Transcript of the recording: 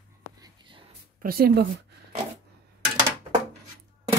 Bersihin bau.